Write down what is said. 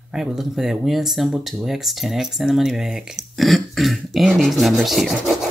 All right, we're looking for that win symbol, 2X, 10X, and the money back. And these numbers here.